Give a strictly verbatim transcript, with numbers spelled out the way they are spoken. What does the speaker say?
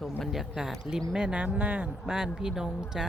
ชมบรรยากาศริมแม่น้ำน่าน บ้านพี่นงจ้า.